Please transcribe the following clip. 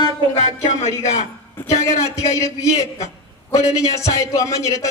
Kongakia amariga kiagera atigaire bieka korende Nyasaye twamanyire.